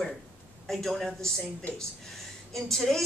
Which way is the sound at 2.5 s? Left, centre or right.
Centre.